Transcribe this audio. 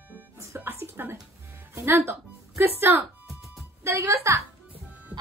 ちょっと足汚い。はい、なんと、クッションいただきました。